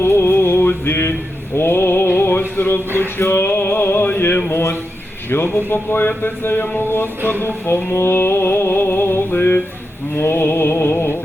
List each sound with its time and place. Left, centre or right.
0.0 s music: left
1.5 s a sound: left
3.2 s speech: left
7.9 s a sound: left
9.3 s speech: left
10.2 s mantra: left